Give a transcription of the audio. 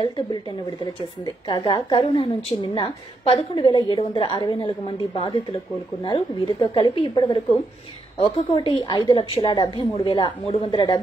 Health bulletin విడుదల చేసింది. కాగా కరోనా నుంచి నిన్న 11,764 మంది బాధితులు కోలుకున్నారు. వీరితో కలిపి ఇప్పటివరకు 1,05,73,370.